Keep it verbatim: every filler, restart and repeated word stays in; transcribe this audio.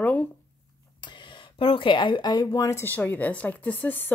But okay, I, I wanted to show you this. Like, this is so